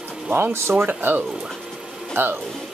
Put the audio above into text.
Longsword O. O.